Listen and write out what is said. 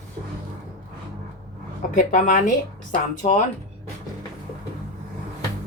เอาเผ็ดประมาณนี้3ช้อน